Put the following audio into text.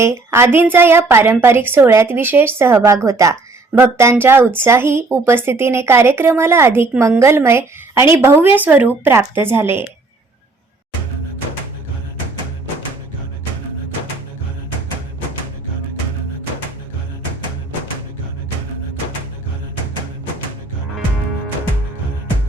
आदींचा या पारंपरिक सोहळ्यात विशेष सहभाग होता. भक्तांच्या उत्साही उपस्थितीने कार्यक्रमाला अधिक मंगलमय आणि भव्य स्वरूप प्राप्त झाले.